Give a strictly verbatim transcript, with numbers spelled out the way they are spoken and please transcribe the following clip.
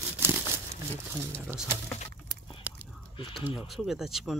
물통을 열어서 물통 속에다 집어넣.